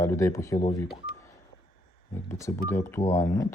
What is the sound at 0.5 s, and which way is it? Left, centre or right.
Speech, left.